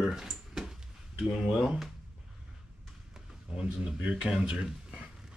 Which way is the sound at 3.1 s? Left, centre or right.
Centre.